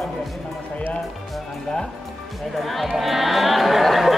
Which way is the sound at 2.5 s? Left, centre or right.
Centre.